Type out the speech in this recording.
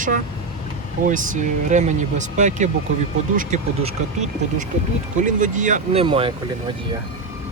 Ось ремені безпеки, бокові подушки, подушка тут, подушка тут. Колін водія немає, колін водія.